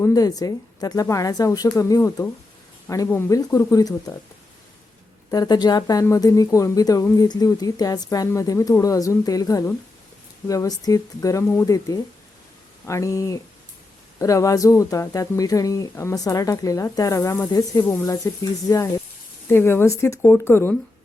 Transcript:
द्यायचे, त्यातला पाण्याचा अंश कमी होतो आणि बोंबील कुरकुरीत होतात. तर आता ज्या पॅनमध्ये मी कोळंबी तळून घेतली होती त्याच पॅनमध्ये मी थोडं अजून तेल घालून व्यवस्थित गरम होऊ देते आणि रवा जो होता त्यात मीठ आणि मसाला टाकलेला त्या रव्यामध्येच हे बोंबलाचे पीस जे आहेत ते व्यवस्थित कोट करून.